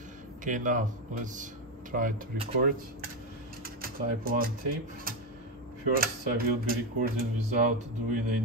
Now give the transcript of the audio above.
Okay, now let's try to record type 1 tape. First, I will be recording without doing any.